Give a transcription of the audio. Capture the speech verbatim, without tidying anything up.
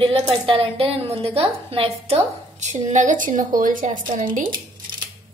మిడిల్లో పెట్టాలంటే నేను ముందుగా నైఫ్తో చిన్నగా చిన్న హోల్ చేస్తానండి.